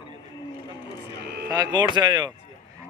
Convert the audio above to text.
हाँ, कोर्ट से आए हो।